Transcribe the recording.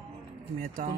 Metang.